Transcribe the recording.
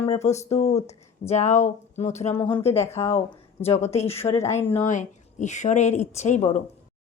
আমরা প্রস্তুত। যাও, মথুরামোহনকে দেখাও। জগতে ঈশ্বরের আইন নয়, ঈশ্বরের ইচ্ছাই বড়।